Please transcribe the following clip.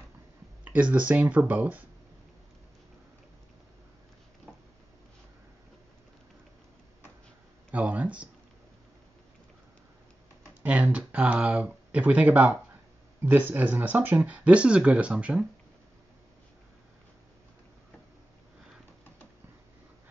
is the same for both elements. And if we think about this as an assumption, this is a good assumption.